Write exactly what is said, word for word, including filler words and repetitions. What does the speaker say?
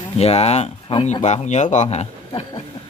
Dạ, không, bà không nhớ con hả?